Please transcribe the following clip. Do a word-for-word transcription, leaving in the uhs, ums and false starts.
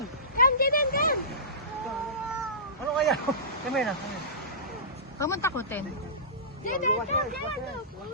Come, Jaden, come! Ano kaya? Kami na. Huwag mong takutin. Jaden, come, Jaden, look.